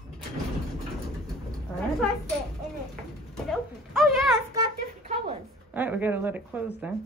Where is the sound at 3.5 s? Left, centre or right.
Centre.